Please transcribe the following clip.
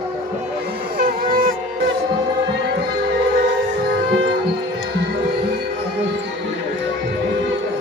(no speech)